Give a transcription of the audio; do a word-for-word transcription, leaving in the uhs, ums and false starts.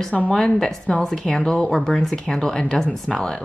Someone that smells a candle or burns a candle and doesn't smell it.